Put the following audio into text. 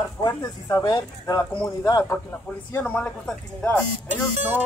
Fuertes y saber de la comunidad, porque la policía nomás le gusta intimidar. Ellos no.